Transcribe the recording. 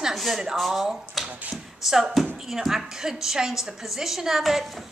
Not good at all. So, you know, I could change the position of it.